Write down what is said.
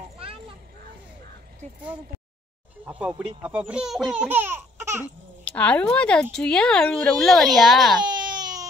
அப்பா புடி, அப்பா புடி, புடி புடி. அழுவாத அச்சு, ஏன் அழுவுற? உள்ள வரியா?